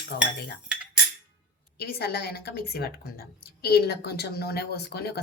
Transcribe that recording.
కోవాలి. ఇక ఇవి చల్లగా అయినాక మిక్సీ పట్టుకుందాం. ఇందులో కొంచెం నూనె పోసుకొని ఒక